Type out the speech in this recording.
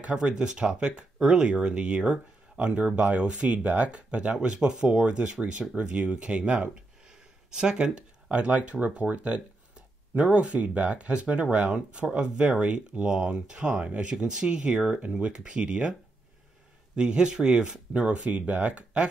Covered this topic earlier in the year under biofeedback, but that was before this recent review came out. Second, I'd like to report that neurofeedback has been around for a very long time. As you can see here in Wikipedia, the history of neurofeedback